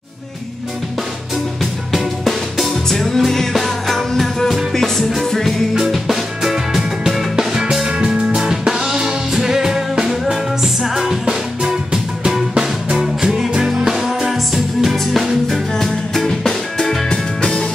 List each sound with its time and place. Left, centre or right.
1.6 s music: centre
5.9 s music: centre
7.8 s music: right; by 15.6 s centre
15.8 s music: centre